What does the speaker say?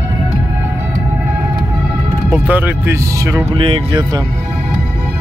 1500 рублей где-то.